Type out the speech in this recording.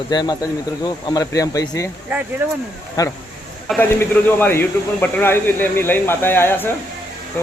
જય માતાજી મિત્રો, જો અમારે પ્રેમ પૈસે હેડો. માતાજી મિત્રો, જો અમારે યુટ્યુબ પર બટન આવ્યું હતું એટલે એમની લઈને માતાએ આવ્યા છે. તો.